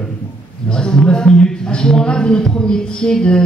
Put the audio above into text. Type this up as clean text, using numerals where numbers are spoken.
Il nous reste 9 minutes. À ce moment-là, vous nous promettiez de.